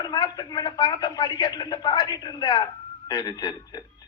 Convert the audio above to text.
மாசத்துக்கு முன்ன பார்த்தேன், படிக்கட்டுல இருந்து பாடிட்டு இருந்தேன். சரி சரி சரி.